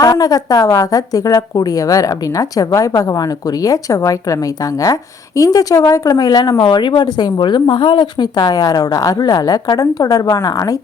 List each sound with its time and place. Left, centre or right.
0.0 s a woman's voice: left
6.7 s a woman's voice: left